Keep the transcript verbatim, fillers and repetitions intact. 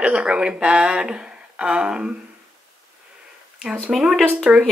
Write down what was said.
It isn't really bad. Um, yeah, it's mainly just through here.